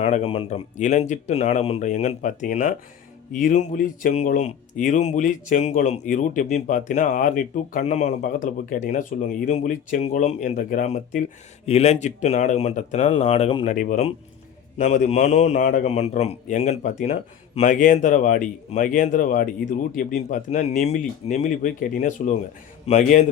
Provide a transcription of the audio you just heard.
நாடக மன்றம். இளஞ்சிட்டு நாடக மன்றம் எங்கன்னு பார்த்தீங்கன்னா இரும்புலி செங்குளம். இரும்புலி செங்குளம் ரூட் எப்படின்னு பார்த்தீங்கன்னா ஆர்னி டு கண்ணமங்கலம் பக்கத்தில் போய் கேட்டிங்கன்னா சொல்லுவாங்க. இரும்புலி செங்குளம் என்ற கிராமத்தில் இளஞ்சிட்டு நாடக மன்றத்தினால் நாடகம் நடைபெறும். நமது மனோ நாடக மன்றம் எங்கன்னு பார்த்தீங்கன்னா மகேந்திரவாடி. மகேந்திரவாடி இது ரூட் எப்படின்னு பார்த்தீங்கன்னா நெமிலி. நெமிலி போய் கேட்டிங்கன்னா சொல்லுவாங்க. மகேந்திர.